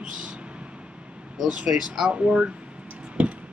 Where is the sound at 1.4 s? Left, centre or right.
Right.